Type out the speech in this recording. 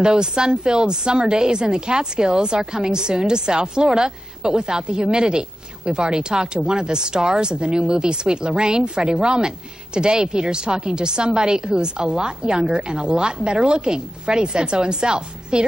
Those sun-filled summer days in the Catskills are coming soon to South Florida, but without the humidity. We've already talked to one of the stars of the new movie Sweet Lorraine, Freddie Roman. Today, Peter's talking to somebody who's a lot younger and a lot better looking. Freddie said so himself. Peter?